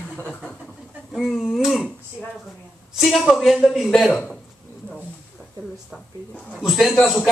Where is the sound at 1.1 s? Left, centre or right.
Centre.